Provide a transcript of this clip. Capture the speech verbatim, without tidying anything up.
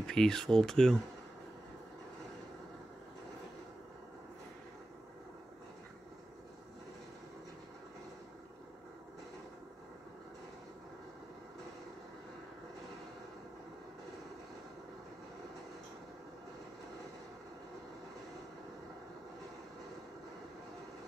Peaceful too.